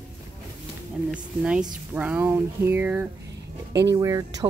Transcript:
And this nice brown here. Anywhere.